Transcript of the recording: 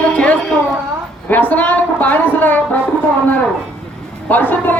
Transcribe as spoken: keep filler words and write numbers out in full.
చేస్తూ వ్యసనాలకు బానిసలు బ్రతుకుతూ ఉన్నారు. పరిశుద్ధ.